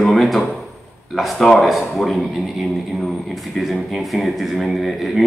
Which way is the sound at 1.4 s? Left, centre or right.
Centre.